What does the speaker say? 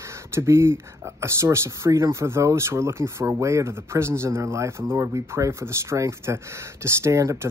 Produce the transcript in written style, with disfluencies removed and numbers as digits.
To be a source of freedom for those who are looking for a way out of the prisons in their life. And Lord, we pray for the strength to stand up to